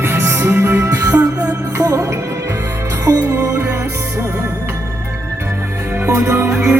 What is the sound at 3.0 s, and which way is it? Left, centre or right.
Music, right.